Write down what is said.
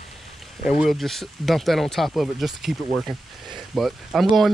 And we'll just dump that on top of it just to keep it working. But I'm going.